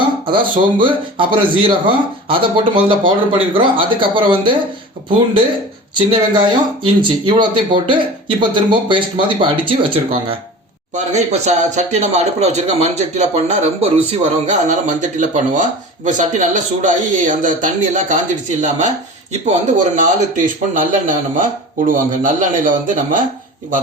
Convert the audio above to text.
அதாவது சோம்பு, அப்புறம் ஜீரகம், அதை போட்டு முதல்ல பவுடர் பண்ணியிருக்கிறோம். அதுக்கப்புறம் வந்து பூண்டு, சின்ன வெங்காயம், இஞ்சி இவ்வளோத்தையும் போட்டு இப்போ திரும்பவும் பேஸ்ட் மாதிரி இப்போ அடித்து வச்சுருக்கோங்க. பாருங்கள், இப்போ சட்டி நம்ம அடுப்பில் வச்சுருக்கோம். மண் சட்டியில் பண்ணால் ரொம்ப ருசி வருங்க. அதனால் மண் சட்டியில் பண்ணுவோம். இப்போ சட்டி நல்லா சூடாகி அந்த தண்ணி எல்லாம் காஞ்சிடுச்சு இல்லாமல் இப்போ வந்து ஒரு 4 டீஸ்பூன் நல்லெண்ணெய் நம்ம விடுவாங்க. நல்லெண்ணெயில் வந்து நம்ம.